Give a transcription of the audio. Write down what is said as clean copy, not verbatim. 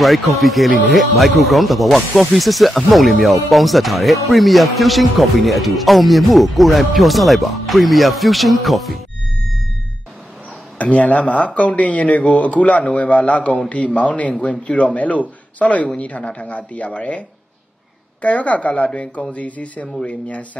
Bright Coffee ခဲလေးနဲ့ Microgram သဘာဝ Coffee စစ်စစ်အမှုန့်လေးများကိုပေါင်းစပ်ထားတဲ့ Premier Fusion Coffee နဲ့အတူအောင်မြင်မှုကိုကိုယ်တိုင်ဖျော်စပ်လိုက်ပါ။ Premier Fusion Coffee။ အမြန်လမ်းမှာကုန်တင်ယာဉ်တွေကိုအခုလနိုဝင်ဘာလကုန်အထိမောင်းနှင်ခွင့်ပြုတော့မယ်လို့ဆောက်လုပ်ရေးဝန်ကြီးဌာနထံကသိရပါတယ်။ကပ်ရောဂါကာလတွင်ကုန်စည်စီးဆင်းမှုတွေမြန်ဆန်